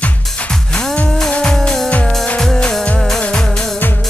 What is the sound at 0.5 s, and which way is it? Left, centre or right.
Music, centre.